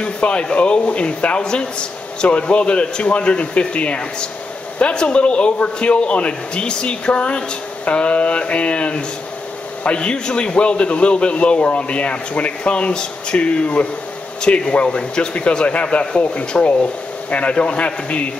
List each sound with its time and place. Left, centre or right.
0.0 s a man's voice: left